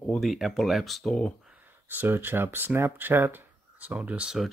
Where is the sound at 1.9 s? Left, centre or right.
Right.